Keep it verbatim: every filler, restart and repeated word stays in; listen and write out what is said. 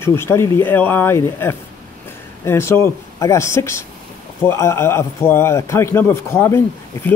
To study the L I and the F. And so I got six for, uh, uh, for atomic number of carbon. If you look